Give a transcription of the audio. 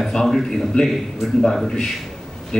I found it in a play written by a British.